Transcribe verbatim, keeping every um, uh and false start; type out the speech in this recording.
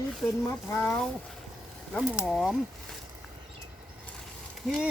นี่เป็นมะพร้าว น้ำหอม ที่